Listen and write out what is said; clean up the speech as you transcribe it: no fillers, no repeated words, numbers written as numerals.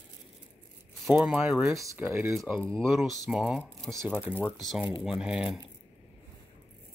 For my wrist, it is a little small. Let's see if I can work this on with one hand.